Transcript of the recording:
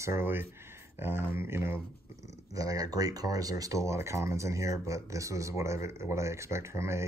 Necessarily, you know, that I got great cards. There's still a lot of commons in here, but this was what I expect from a